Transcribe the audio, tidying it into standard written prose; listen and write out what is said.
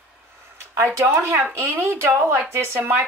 I don't have any doll like this in my